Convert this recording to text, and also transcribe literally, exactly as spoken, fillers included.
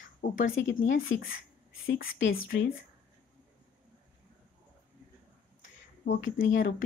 ऊपर से कितनी है? Six six pastries, वो कितनी है? रुपीज़।